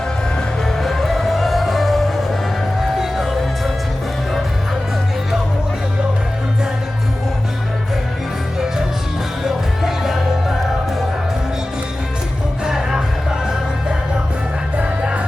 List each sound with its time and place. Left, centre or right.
0.8 s music: centre
9.4 s music: centre
12.6 s music: centre
14.8 s music: right